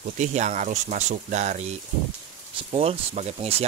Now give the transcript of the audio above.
Putih yang harus masuk dari spool sebagai pengisian.